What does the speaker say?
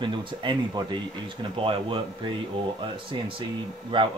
Spindle to anybody who's going to buy a Workbee or a CNC router.